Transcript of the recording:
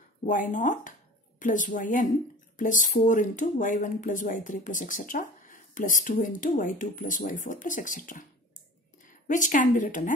Y0 plus yn plus 4 into y1 plus y3 plus etc. plus 2 into y2 plus y4 plus etc., which can be written